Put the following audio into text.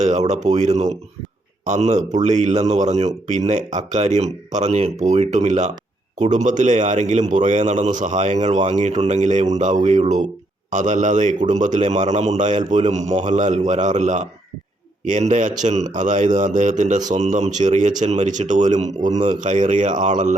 അവിടെ പോയിരുന്നു. അന്ന് പുള്ളി ഇല്ലെന്ന് പറഞ്ഞു. പിന്നെ അക്കാര്യം പറഞ്ഞ് പോയിട്ടുമില്ല. കുടുംബത്തിലെ ആരെങ്കിലും പുറകെ നടന്ന് സഹായങ്ങൾ വാങ്ങിയിട്ടുണ്ടെങ്കിലേ ഉണ്ടാവുകയുള്ളൂ. അതല്ലാതെ കുടുംബത്തിലെ മരണമുണ്ടായാൽ പോലും മോഹൻലാൽ വരാറില്ല. എന്റെ അച്ഛൻ, അതായത് അദ്ദേഹത്തിന്റെ സ്വന്തം ചെറിയച്ഛൻ മരിച്ചിട്ട് പോലും ഒന്ന് കയറിയ ആളല്ല.